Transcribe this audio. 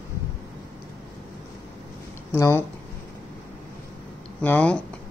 No. No.